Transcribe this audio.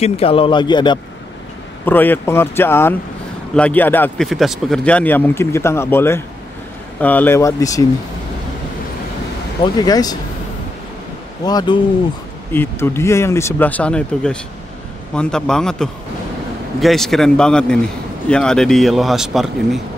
Mungkin kalau lagi ada proyek pengerjaan, lagi ada aktivitas pekerjaan, ya mungkin kita nggak boleh lewat di sini. Oke guys. Waduh, itu dia yang di sebelah sana itu guys. Mantap banget tuh. Guys, keren banget ini yang ada di Lohas Park ini.